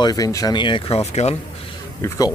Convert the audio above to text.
5-inch anti-aircraft gun. We've got